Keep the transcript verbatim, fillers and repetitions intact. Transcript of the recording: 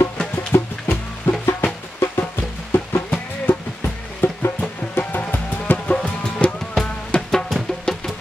Yeah.